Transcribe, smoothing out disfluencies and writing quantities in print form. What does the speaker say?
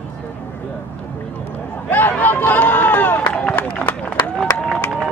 Yeah.